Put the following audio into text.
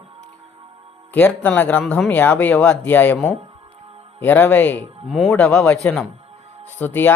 కీర్తనల గ్రంథం 50వ అధ్యాయము 23వ వచనం. స్తుతి.